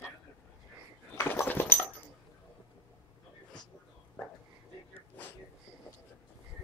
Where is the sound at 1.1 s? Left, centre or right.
Left.